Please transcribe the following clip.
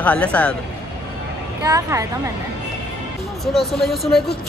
खा लिया शायद। क्या खाया था मैंने? सुनो सुनो, ये सुनो कुछ।